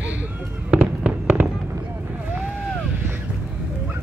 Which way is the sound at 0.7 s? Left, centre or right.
Right.